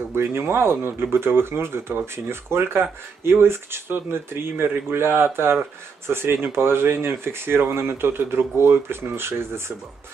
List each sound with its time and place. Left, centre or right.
0.1 s speech: right